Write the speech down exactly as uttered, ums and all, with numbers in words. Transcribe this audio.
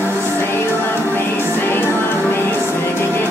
Say you love me, say you love me, singing it.